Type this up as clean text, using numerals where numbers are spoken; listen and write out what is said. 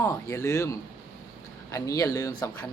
อย่าลืม อันนี้อย่าลืมสำคัญ